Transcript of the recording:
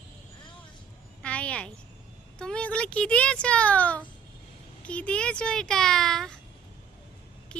I I, তুমি এগুলো কি দিয়েছো? কি দিয়েছো এটা? কি?